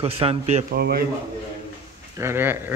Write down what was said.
Sandpaper over it. Yeah, man, yeah, man. Right.